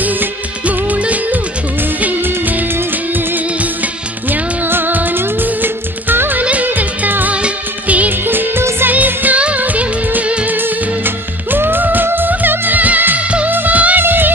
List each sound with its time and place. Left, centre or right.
0.0 s music: right
2.2 s music: right
4.3 s music: right
6.4 s music: right
8.3 s music: right
8.9 s music: right
10.5 s music: right
13.9 s music: right